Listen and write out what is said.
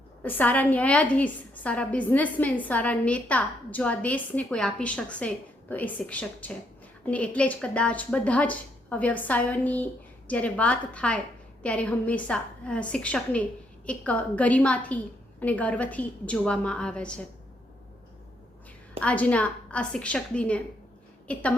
સારા ન્યાયાધીશ, સારા બિઝનેસમેન, સારા નેતા જો આ દેશને કોઈ આપી શકશે તો એ શિક્ષક છે. અને એટલે જ કદાચ બધા જ વ્યવસાયોની જ્યારે વાત થાય ત્યારે હંમેશા શિક્ષકને એક ગરિમાથી અને ગર્વથી જોવામાં આવે છે. આજના આ શિક્ષક દિને એ તમામ.